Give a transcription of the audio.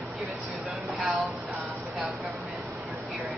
Give it to his own pals without government interference.